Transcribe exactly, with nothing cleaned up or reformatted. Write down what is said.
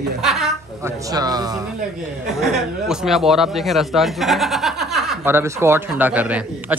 अच्छा, उसमें अब और आप देखें रस डाल चुके हैं और अब इसको और ठंडा कर रहे हैं। अच्छा।